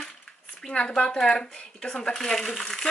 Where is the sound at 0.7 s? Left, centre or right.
Left.